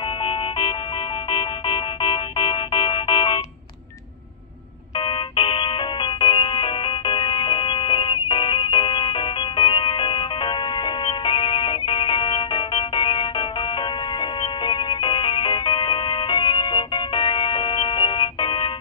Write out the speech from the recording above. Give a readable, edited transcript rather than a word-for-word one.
(no speech)